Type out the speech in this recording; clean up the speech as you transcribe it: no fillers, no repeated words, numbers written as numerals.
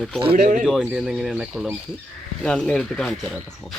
കോളത്തിലേക്ക് join ചെയ്യുന്നത് എങ്ങനെയാണെന്നൊക്കെ ഉള്ളത് നമുക്ക് ഞാൻ നേരിട്ട് കാണിച്ചു തരാം കേട്ടോ. ഓക്കെ.